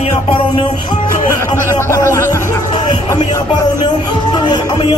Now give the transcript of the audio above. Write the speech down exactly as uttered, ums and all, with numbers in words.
Up out on them. I'm up out on them. I'm up out on them. I'm.